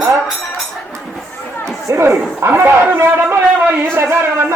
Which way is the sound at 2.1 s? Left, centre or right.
Right.